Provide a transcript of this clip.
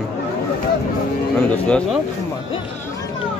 Mana do'stlar.